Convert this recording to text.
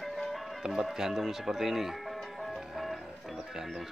Tempat gantung seperti ini. Nah, tempat gantung.